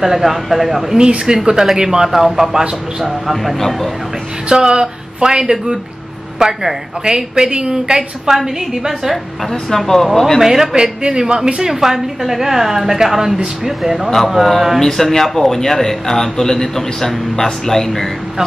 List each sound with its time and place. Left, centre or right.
0.0 s speech: centre
0.9 s a woman's voice: right; by 3.5 s centre
3.5 s a man's voice: centre
4.5 s a woman's voice: right
8.3 s a woman's voice: centre
9.5 s a man's voice: centre
10.4 s a woman's voice: centre
10.7 s speech: right
11.7 s a woman's voice: centre
14.8 s a man's voice: centre